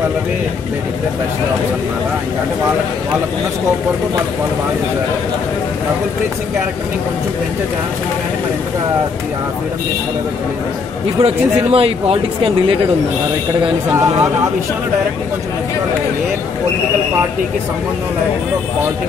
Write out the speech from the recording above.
వాళ్ళవి they did their best jobs అనమాట. ఇంకా అంటే వాళ్ళకున్న స్కోప్ వరకు వాళ్ళు బాగా చేశారు. రకుల్ ప్రీత్ సింగ్ క్యారెక్టర్ని కొంచెం పెంచే ఛాన్స్ ఉంది కానీ మరి ఎందుకు ఆ ఫ్రీడమ్ తీసుకోలేదో తెలియదు. ఇప్పుడు వచ్చిన సినిమా ఈ పాలిటిక్స్ కానీ రిలేటెడ్ ఉందంటారా ఇక్కడ కానీ సెంట్రల్? ఆ విషయంలో డైరెక్ట్ కొంచెం మెచ్చుకోవాలి. ఏ పొలిటికల్ పార్టీకి సంబంధం లేకుండా ఒక పాలిటిక్స్.